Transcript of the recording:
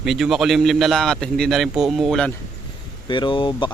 Medyo makulimlim na lang at hindi na rin po umuulan. Pero baka